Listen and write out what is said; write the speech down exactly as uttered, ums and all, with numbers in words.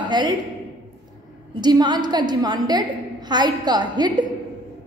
Held, demand का demanded, hide का hide.